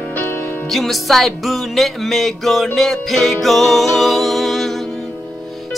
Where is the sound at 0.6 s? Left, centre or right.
Centre.